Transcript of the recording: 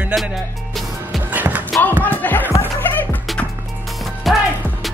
None of that. Oh, minus the head, minus the head. Hey!